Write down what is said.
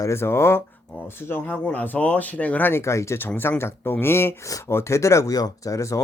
그래서 수정하고 나서 실행을 하니까 이제 정상 작동이 되더라고요. 자, 그래서.